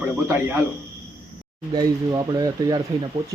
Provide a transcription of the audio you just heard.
આપણે બતાડીએ. Hello guys, આપણે તૈયાર થઈને પહોંચી.